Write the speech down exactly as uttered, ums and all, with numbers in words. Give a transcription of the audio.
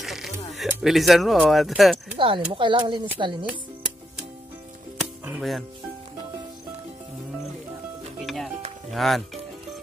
Bilisan mo. At, Saan mo? Kailangan linis na linis. Ano ba yan? Mm. Ganyan. Yan.